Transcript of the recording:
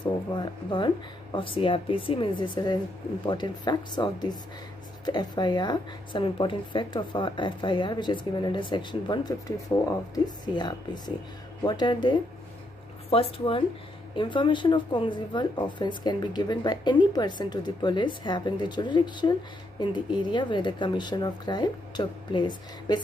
141 of CrPC. Means this is an important facts of this FIR, some important fact of our FIR which is given under section 154 of the CrPC. What are they? First one, information of cognizable offense can be given by any person to the police having the jurisdiction in the area where the commission of crime took place.